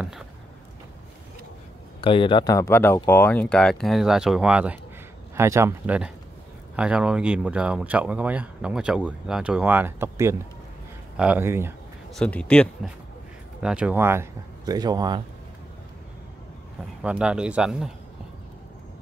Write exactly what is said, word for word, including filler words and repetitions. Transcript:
Cây đất là bắt đầu có những cái ra chồi hoa rồi. hai trăm đây này, hai trăm năm mươi nghìn một một chậu các bác nhé, đóng vào chậu gửi, ra chồi hoa này, tóc tiên này. À, cái gì nhỉ? Sơn thủy tiên này, ra chồi hoa này, dễ cho hoa đó. Vanda lưỡi rắn này.